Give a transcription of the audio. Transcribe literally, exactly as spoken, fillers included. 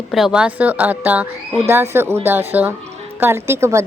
प्रवास आता उदास उदास. कार्तिक.